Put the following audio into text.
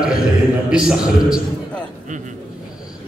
Bi saxrati.